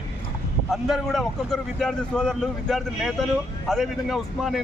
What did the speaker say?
అందరూ కూడా ఒక్కొక్కరు విద్యార్థి సోదరులు, విద్యార్థి నేతలు, అదేవిధంగా ఉస్మానియా.